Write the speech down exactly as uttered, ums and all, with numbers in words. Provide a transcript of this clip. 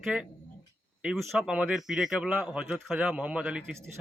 এই উৎসব আমাদের পীরে কেবলা হজরত খাজা মোহাম্মদ আলী চিশতি।